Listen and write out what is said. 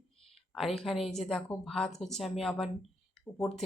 আর এখানে এই যে দেখো ভাত হচ্ছে, আমি আবার উপর থেকে।